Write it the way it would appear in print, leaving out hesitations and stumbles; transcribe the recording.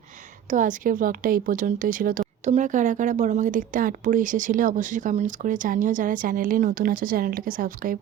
তো আজকের ব্লগটা এই পর্যন্তই ছিল। তো তোমরা কারা কারা বড় মাকে দেখতে আটপুরে এসেছিলে অবশ্যই কমেন্টস করে জানিও। যারা চ্যানেলে নতুন আছো চ্যানেলটাকে সাবস্ক্রাইব।